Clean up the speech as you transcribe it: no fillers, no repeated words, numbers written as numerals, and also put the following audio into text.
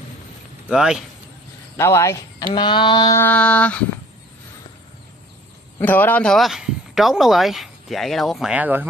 Rồi, đâu rồi? Anh Thừa đâu anh Thừa? Trốn đâu rồi? Chạy cái đâu mất mẹ rồi.